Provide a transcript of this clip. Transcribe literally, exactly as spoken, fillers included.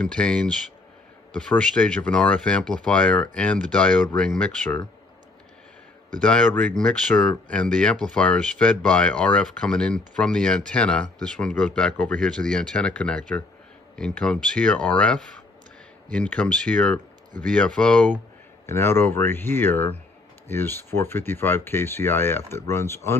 Contains the first stage of an R F amplifier and the diode ring mixer. The diode ring mixer and the amplifier is fed by R F coming in from the antenna. This one goes back over here to the antenna connector. In comes here R F, in comes here V F O, and out over here is four fifty-five K C I F that runs under.